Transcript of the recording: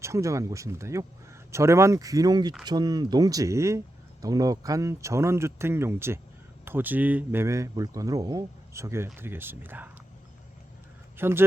청정한 곳인데요. 저렴한 귀농귀촌 농지, 넉넉한 전원주택용지, 토지 매매 물건으로 소개해 드리겠습니다. 현재